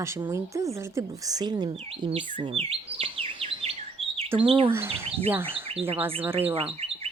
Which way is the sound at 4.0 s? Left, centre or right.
Right.